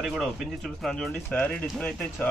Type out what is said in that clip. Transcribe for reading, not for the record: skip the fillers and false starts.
కూడా ఓపెన్ చేసి చూపిస్తున్నాను చూడండి. శారీ డిజైన్ అయితే చాలా.